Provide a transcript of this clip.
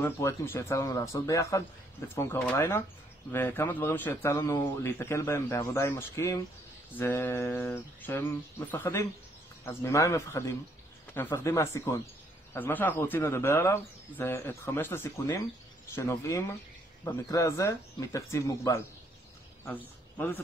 פרויקטים שיצא לנו לעשות ביחד בצפון קרוליינה, וכמה דברים שיצא לנו להיתקל בהם בעבודה עם משקיעים זה שהם מפחדים. אז ממה הם מפחדים? הם מפחדים מהסיכון. אז מה שאנחנו רוצים לדבר עליו זה את חמשת הסיכונים שנובעים במקרה הזה מתקציב מוגבל. אז מה זה?